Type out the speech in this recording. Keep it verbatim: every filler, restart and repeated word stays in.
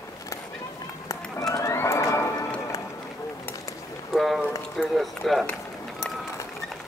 Кыргызстан.